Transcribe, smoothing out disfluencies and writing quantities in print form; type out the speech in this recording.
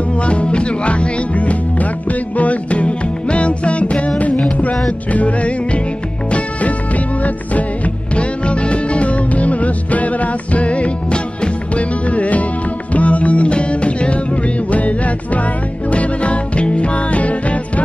Like I can do, like big boys do. Man sat down and he cried, too, it ain't me. It's people that say men are leading the women astray, but I say it's the women today, smarter than the men in every way. That's right, the women are smarter, that's right.